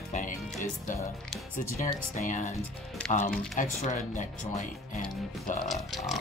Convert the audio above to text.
Thing is it's a generic stand, extra neck joint, and the